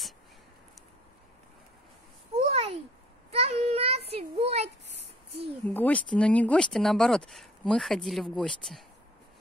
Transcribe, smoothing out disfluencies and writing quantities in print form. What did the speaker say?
Ой, там наши гости. Гости, но не гости, наоборот. Мы ходили в гости.